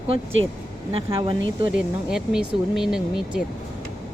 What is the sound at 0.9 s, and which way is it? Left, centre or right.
Speech, right.